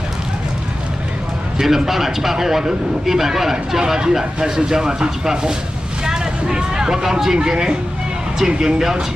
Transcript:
这2包来100块我得，100块来，椒麻鸡来，泰式椒麻鸡100块。我讲正经的，正经了。